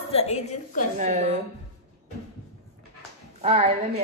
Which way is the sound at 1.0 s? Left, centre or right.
Right.